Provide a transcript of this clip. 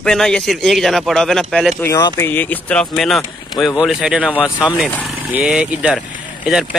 पे ना ये सिर्फ एक जना पड़ा हुआ है ना। पहले तो यहाँ पे ये इस तरफ में ना वो वाली साइड है ना, वहाँ सामने ये इधर।